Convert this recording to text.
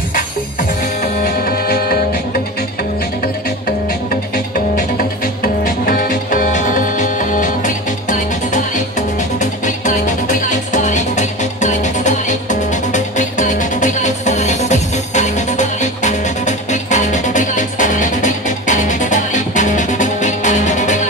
(no speech)